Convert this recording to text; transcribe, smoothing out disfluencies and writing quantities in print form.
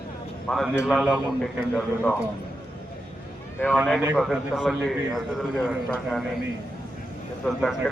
మన జిల్లాలో ముఖ్యంగా జరుగుతూ ఉంది. మేము అనేక ప్రదర్శనలకి అతిథులుగా వెళ్తాం, కానీ ఇంత చక్కటి.